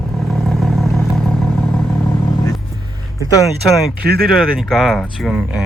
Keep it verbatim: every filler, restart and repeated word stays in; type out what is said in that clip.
일단 이 차는 길들여야 되니까 지금 예.